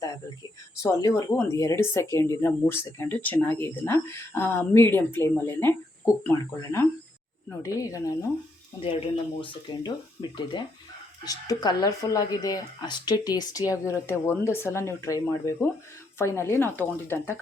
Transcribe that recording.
ಅವಲಕ್ಕಿ. ಸೊ ಅಲ್ಲಿವರೆಗೂ ಒಂದು 2 ಸೆಕೆಂಡಿಂದ 3 ಸೆಕೆಂಡು ಚೆನ್ನಾಗಿ ಇದನ್ನು ಮೀಡಿಯಮ್ ಫ್ಲೇಮಲ್ಲೇ ಕುಕ್ ಮಾಡ್ಕೊಳ್ಳೋಣ. ನೋಡಿ, ಈಗ ನಾನು ಒಂದು 2ರಿಂದ 3 ಸೆಕೆಂಡು ಬಿಟ್ಟಿದ್ದೆ. ಎಷ್ಟು ಕಲರ್ಫುಲ್ಲಾಗಿದೆ, ಅಷ್ಟೇ ಟೇಸ್ಟಿಯಾಗಿರುತ್ತೆ. ಒಂದು ಸಲ ನೀವು ಟ್ರೈ ಮಾಡಬೇಕು. ಫೈನಲಿ ನಾವು ತೊಗೊಂಡಿದ್ದಂಥ.